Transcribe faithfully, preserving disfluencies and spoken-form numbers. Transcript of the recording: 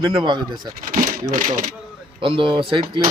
ಭಿನ್ನವಾಗಿದೆ ಸರ್. ಇವತ್ತು ಒಂದು ಸೈಟ್ ಕ್ಲೀನ್.